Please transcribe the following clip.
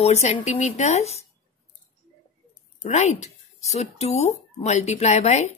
Centimeters, right? So 2 multiply by